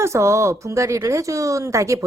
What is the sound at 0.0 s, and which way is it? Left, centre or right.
Speech, right.